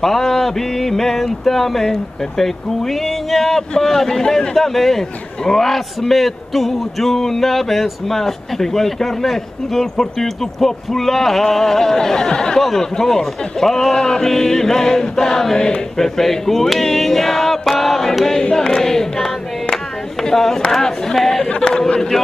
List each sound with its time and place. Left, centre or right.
0.0 s speech: centre
4.6 s music: centre
5.4 s speech: centre
16.2 s music: centre
18.4 s speech: centre
19.7 s a sound: centre
20.7 s speech: centre
21.5 s speech: left